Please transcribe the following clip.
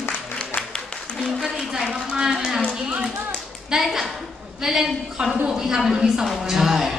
วันนี้ก็ดีใจมากๆนะคะที่ ได้จัดได้เล่นคอนคู่กับพี่ทาเป็นครั้งที่สองแล้ว ใช่